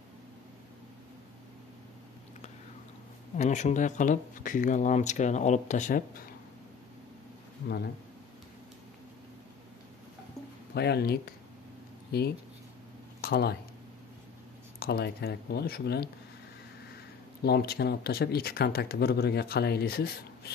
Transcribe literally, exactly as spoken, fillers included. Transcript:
Ana shunday qilib kuygan lampochkalarni olib tashlab, mana payalnik и qalay qalay kerak bo'ladi. Shu bilan lampochkani olib tashlab, ikki kontaktni bir-biriga qalaylaysiz.